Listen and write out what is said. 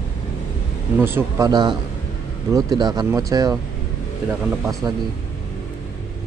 Menusuk pada belut tidak akan mocel, tidak akan lepas lagi.